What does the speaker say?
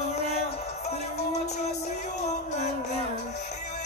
Around, around.